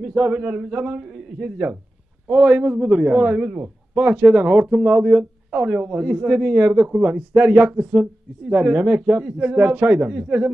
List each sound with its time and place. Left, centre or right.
0.1 s speech: right
1.0 s a man's voice: centre
1.6 s speech: right